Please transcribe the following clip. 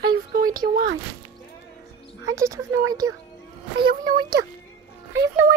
I have no idea why. I just have no idea. I have no idea. I have no